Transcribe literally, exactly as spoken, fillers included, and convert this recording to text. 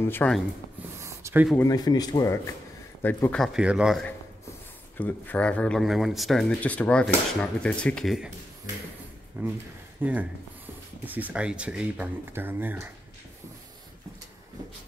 The train. So people, when they finished work, they'd book up here like for, the, for however long they wanted to stay, and they'd just arrive each night with their ticket. Yeah. And yeah, this is A to E bunk down there.